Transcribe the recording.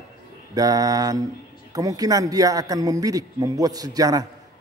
Dan kemungkinan dia akan membidik, membuat sejarah.